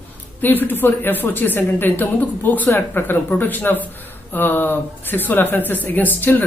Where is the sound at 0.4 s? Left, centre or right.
Left.